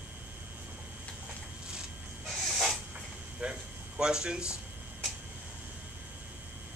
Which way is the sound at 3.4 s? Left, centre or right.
Right.